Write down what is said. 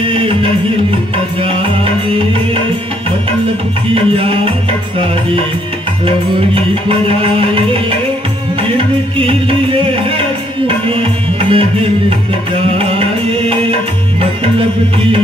महल सजाए, मतलब की याद सारे सब ही पराए। जिनके लिए है तूने महल सजाए, मतलब की।